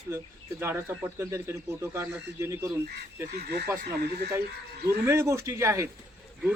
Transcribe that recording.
तर झाडाचा पटकन त्या ठिकाणी फोटो काढणार, की जेणेकरून त्याची जोपासना, म्हणजे जे काही दुर्मिळ गोष्टी ज्या आहेत.